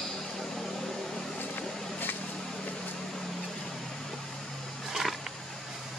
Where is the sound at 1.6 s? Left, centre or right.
Left.